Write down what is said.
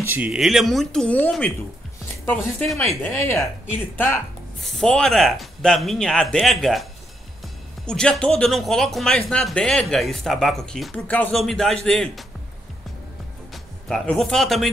Ele é muito úmido. Para vocês terem uma ideia, ele tá fora da minha adega o dia todo. Eu não coloco mais na adega esse tabaco aqui por causa da umidade dele. Tá? Eu vou falar também